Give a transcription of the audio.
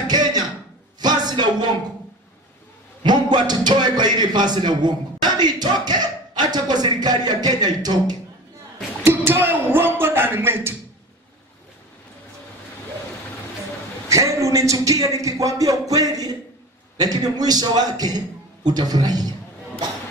Kenya, vazi la uongo. Mungu atutoe kwa hili vazi la uongo. Nani itoke, hata kwa serikali ya Kenya itoke. Tutoe uongo ndani mwetu. Heri unichukie nikikwambia ukweli, lakini mwisho wake utafurahia.